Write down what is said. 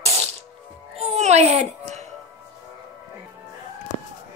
Oh, my head.